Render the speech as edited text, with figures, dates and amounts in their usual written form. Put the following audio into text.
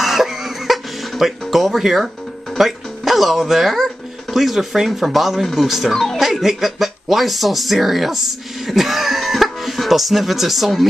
Wait, go over here. Wait, hello there. Please refrain from bothering Booster. Hey, why so serious? Those Snifits are so mean.